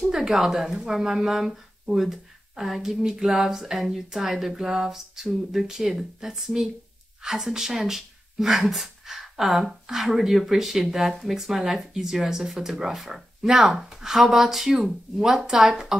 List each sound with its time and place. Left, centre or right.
0.1 s speech: centre